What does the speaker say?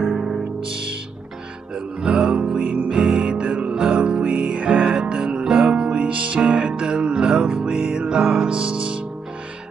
The love we made, the love we had, the love we shared, the love we lost.